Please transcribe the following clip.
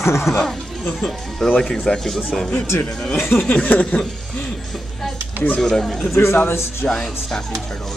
They're like exactly the same. Dude, See what I mean? We saw this giant snapping turtle.